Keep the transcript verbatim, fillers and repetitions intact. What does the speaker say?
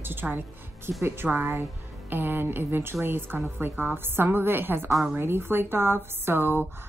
To try to keep it dry, and eventually it's gonna flake off. Some of it has already flaked off, so.